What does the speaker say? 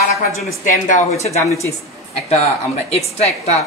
রাখার জন্য স্ট্যান্ড দেওয়া হয়েছে, যার নিচে একটা আমরা এক্সট্রা একটা।